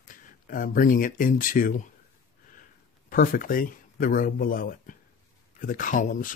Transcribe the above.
bringing it into perfectly the row below it, or the column.